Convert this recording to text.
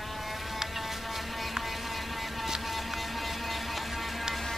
(no speech)